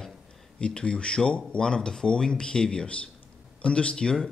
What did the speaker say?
It will show one of the following behaviors. Understeer.